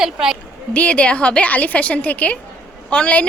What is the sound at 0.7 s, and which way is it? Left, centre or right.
A woman's voice, centre.